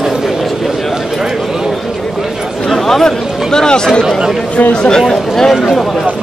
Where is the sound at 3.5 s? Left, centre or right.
Left.